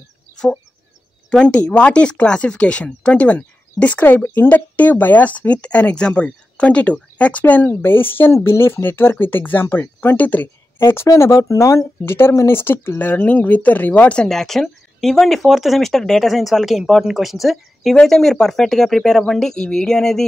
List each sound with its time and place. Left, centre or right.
1.4 s speech: left
7.6 s speech: left
10.8 s speech: left
12.0 s speech: left; by 14.3 s centre
14.3 s speech: centre